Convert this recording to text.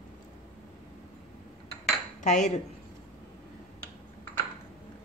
தயிர்.